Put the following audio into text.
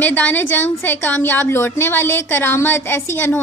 मैदान जंग से कामयाब लौटने वाले, करामत, ऐसी।